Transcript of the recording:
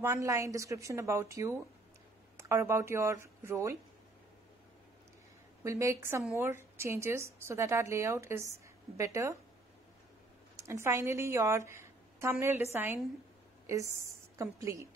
One line description about you or about your role. We'll make some more changes so that our layout is better. And finally, your thumbnail design is complete.